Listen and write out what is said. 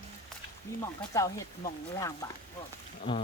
มีหม่องเขาเจ้าเฮ็ดหม่องล้างบาตรพวก อ๋อ